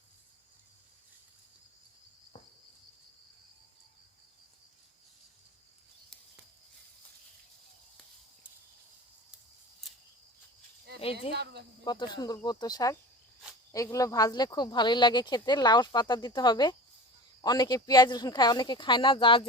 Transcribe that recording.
এই যে কত সুন্দর বতো শাক, এগুলো ভাজলে খুব ভালোই লাগে খেতে। লাউ পাতা দিতে হবে। অনেকে পেঁয়াজ রসুন খায়, অনেকে খায় না, যা।